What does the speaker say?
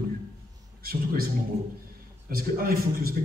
Surtout quand ils sont nombreux. Parce que, un, il faut que le spectacle